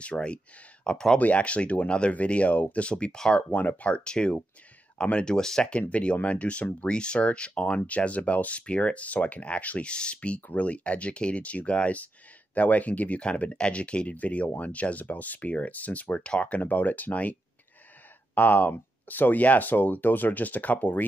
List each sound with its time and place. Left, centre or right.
0.0 s speech: left
0.8 s speech: centre
1.1 s speech: left
3.3 s speech: left